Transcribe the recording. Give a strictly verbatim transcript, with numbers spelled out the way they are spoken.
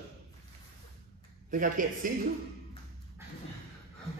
Think I can't see you?